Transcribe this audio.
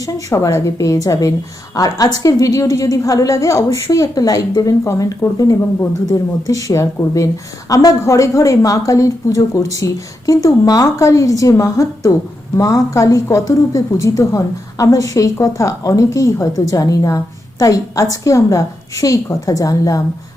সবার আগে পেয়ে যাবেন। আর আজকের ভিডিওটি যদি ভালো লাগে অবশ্যই একটা লাইক দেবেন, কমেন্ট করবেন এবং বন্ধুদের মধ্যে শেয়ার করবেন। আমরা ঘরে ঘরে মা কালীর পুজো করছি, কিন্তু মা কালীর যে মাহাত্ম্য, মা কালী কত রূপে পূজিত হন, আমরা সেই কথা অনেকেই হয়তো জানি না। তাই আজকে আমরা সেই কথা জানলাম।